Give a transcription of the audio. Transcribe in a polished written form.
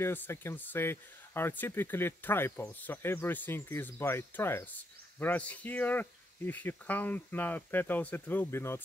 I can say, are typically triples, so everything is by trias. Whereas here, if you count now petals, it will be not